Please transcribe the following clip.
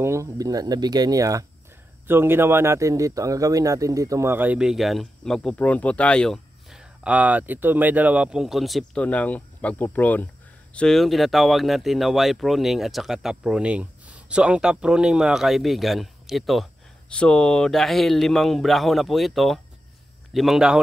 Nabigay niya. So ang ginawa natin dito, ang gagawin natin dito mga kaibigan, magpo-prune po tayo. At ito may dalawa pong konsepto ng pagpo-prune. So yung tinatawag natin na Y pruning at saka top pruning. So ang top pruning mga kaibigan, ito. So dahil limang dahon na po ito, limang dahon.